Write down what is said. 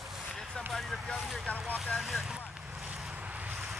Get somebody to be over here. You gotta walk down here. Come on.